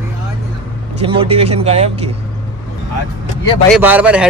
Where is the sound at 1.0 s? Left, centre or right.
Centre.